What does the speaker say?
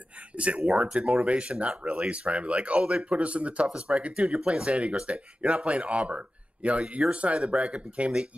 Is it warranted motivation? Not really. He's trying to be like, oh, they put us in the toughest bracket. Dude, you're playing San Diego State. You're not playing Auburn. You know, your side of the bracket became the